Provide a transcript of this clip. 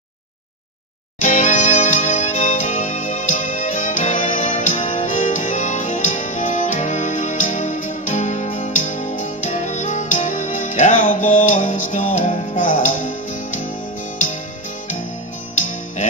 Cowboys don't cry.